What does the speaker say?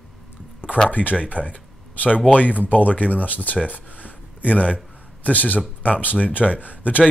Crappy JPEG. So why even bother giving us the TIFF? You know, this is an absolute joke. The